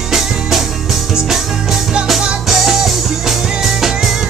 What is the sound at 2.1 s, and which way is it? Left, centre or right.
Music, centre.